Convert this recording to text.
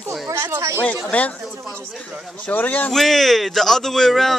Wait, man. Show it again? Wait, the other way around.